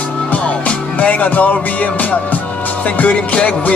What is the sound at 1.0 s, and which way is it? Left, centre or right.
Music, left.